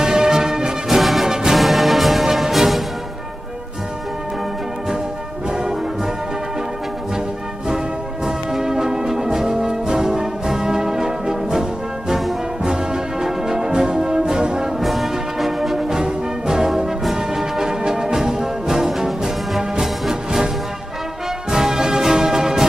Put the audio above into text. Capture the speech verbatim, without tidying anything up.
(no speech)